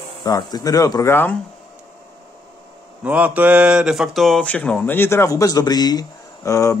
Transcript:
Tak, teď mi dojel program. No a to je de facto všechno. Není teda vůbec dobrý.